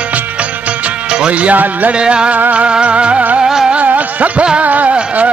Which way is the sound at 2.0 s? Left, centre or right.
Right.